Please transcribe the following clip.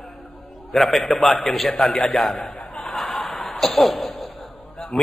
Grapek debat jeung setan diajar.